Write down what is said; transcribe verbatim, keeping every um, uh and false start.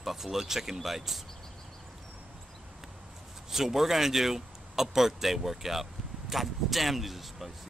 Buffalo chicken bites. So we're gonna do a birthday workout. God damn, these are spicy.